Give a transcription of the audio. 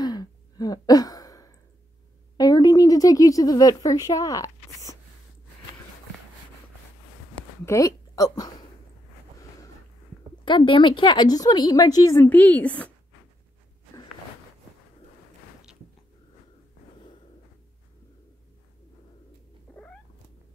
I already need to take you to the vet for shots. Okay. Oh. God damn it, cat. I just want to eat my cheese in peace.